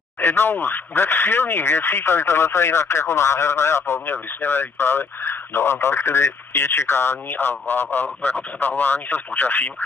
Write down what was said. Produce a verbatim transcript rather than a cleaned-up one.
Jednou z nepříjemných věcí tady tato jinak jako nádherné a pro mě vysněné výpravy do Antarktidy je čekání a, a, a jako přetahování se s počasím.